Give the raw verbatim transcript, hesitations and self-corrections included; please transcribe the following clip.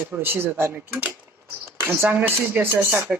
थोडं शिजत आलं की आणि चांगलं शिजल्याशिवाय साखर.